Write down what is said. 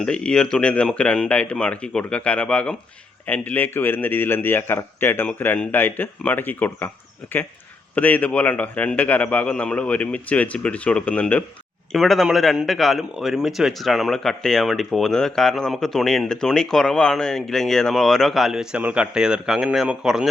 ഈ ഒരു തുണി നമുക്ക് രണ്ടായിട്ട് മടക്കി കൊടുക്കുക. കരഭാഗം എൻഡിലേക്ക് വരുന്ന രീതിയിൽ എന്ത് ചെയ്യുക, കറക്റ്റായിട്ട് നമുക്ക് രണ്ടായിട്ട് മടക്കി കൊടുക്കാം. ഓക്കെ, അപ്പോൾ ഇതുപോലെ ഉണ്ടോ, രണ്ട് കരഭാഗം നമ്മൾ ഒരുമിച്ച് വെച്ച് പിടിച്ചു കൊടുക്കുന്നുണ്ട്. ഇവിടെ നമ്മൾ രണ്ട് കാലും ഒരുമിച്ച് വെച്ചിട്ടാണ് നമ്മൾ കട്ട് ചെയ്യാൻ വേണ്ടി പോകുന്നത്. കാരണം നമുക്ക് തുണിയുണ്ട്. തുണി കുറവാണ് എങ്കിൽ നമ്മൾ ഓരോ കാല് വെച്ച് നമ്മൾ കട്ട് ചെയ്തെടുക്കാം. അങ്ങനെ നമുക്ക് കുറഞ്ഞ